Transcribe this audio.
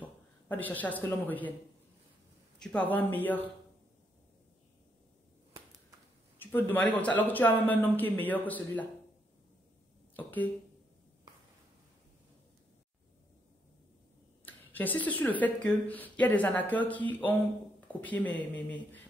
Toi. Pas de chercher à ce que l'homme revienne. Tu peux avoir un meilleur. Tu peux te demander comme ça, alors que tu as même un homme qui est meilleur que celui-là. Ok? J'insiste sur le fait qu'il y a des arnaqueurs qui ont copié mes